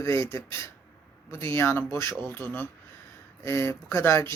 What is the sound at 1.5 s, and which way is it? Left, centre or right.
Speech, left.